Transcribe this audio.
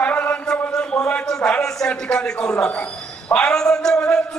महाराजांच्या बद्दल बोलायचं धाडस या ठिकाणी करू नका. महाराजांच्या बद्दल.